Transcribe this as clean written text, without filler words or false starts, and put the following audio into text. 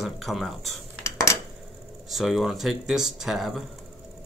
Come out. So you want to take this tab.